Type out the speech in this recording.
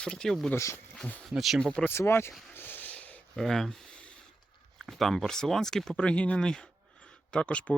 Сортів, будеш над чим попрацювати. Там барселонський попригіняний. Також.